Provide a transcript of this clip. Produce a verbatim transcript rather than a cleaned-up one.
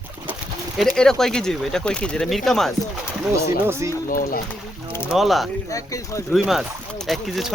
এটা এটা কয় কেজি হবে? এটা কয় কেজি? এটা মিরকা মাছ, নসি নসি নলা, রুই মাছ এক কেজি।